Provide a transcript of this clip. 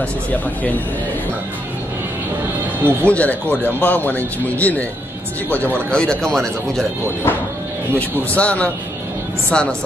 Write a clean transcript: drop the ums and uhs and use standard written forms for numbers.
Sisi hapa Kenya. Kuvunja rekodi ambayo mwananchi mwingine sijui kwa jambo la kawaida kama anaweza vunja rekodi. Nimeshukuru sana sana sana.